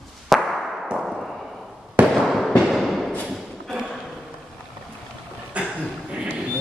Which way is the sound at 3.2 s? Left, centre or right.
Centre.